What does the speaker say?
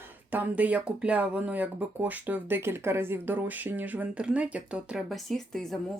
Там, де я купляю, воно якби коштує в декілька разів дорожче, ніж в інтернеті, то треба сісти і замовити.